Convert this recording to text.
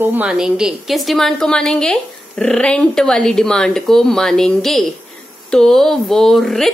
को मानेंगे। किस डिमांड को मानेंगे? रेंट वाली डिमांड को मानेंगे। तो वो रिच।